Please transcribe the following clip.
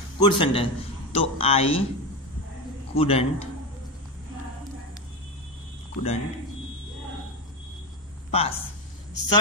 Could sentence. તો I couldn't pass.